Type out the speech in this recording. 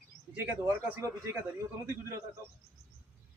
બીજે ક્યાં દ્વારકા સિવાય બીજે ક્યાં દરિયો તો નથી ગુજરાત આખા.